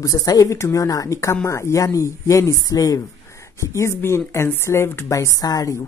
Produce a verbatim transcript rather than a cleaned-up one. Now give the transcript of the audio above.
Sasa hivi tumeona ni kama yani ye ni slave. He is being enslaved by Sally.